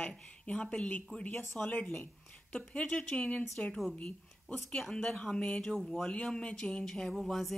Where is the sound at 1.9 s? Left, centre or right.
Left.